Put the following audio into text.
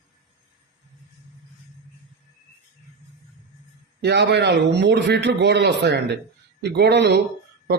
54, 3 ఫీట్లు గోడలు వస్తాయండి. ఈ గోడలు.